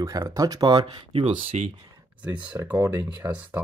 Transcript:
You have a touch bar, you will see this recording has started.